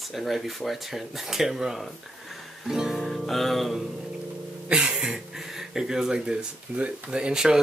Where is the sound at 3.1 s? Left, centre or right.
Centre.